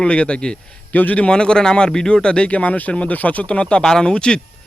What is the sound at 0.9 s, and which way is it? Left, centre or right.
Speech, left.